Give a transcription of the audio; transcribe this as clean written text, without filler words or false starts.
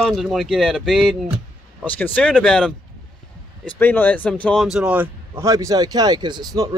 Didn't want to get out of bed, and I was concerned about him. It's been like that sometimes, and I hope he's okay, because it's not